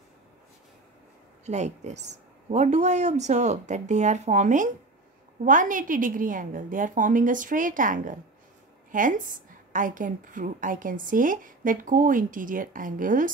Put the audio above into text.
Like this. What do I observe? That they are forming 180 degree angle. They are forming a straight angle. Hence, I can say that co-interior angles